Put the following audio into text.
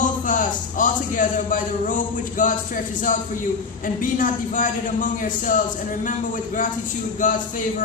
Hold fast altogether by the rope which God stretches out for you, and be not divided among yourselves, and remember with gratitude God's favor.